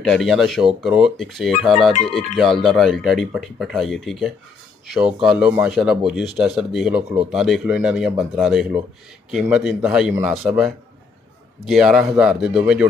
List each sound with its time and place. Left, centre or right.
0.0 s a man's voice: centre